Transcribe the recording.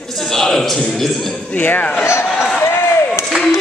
This is auto-tuned, isn't it? Yeah.